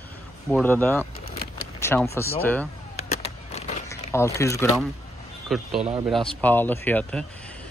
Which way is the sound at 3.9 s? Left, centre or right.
Centre.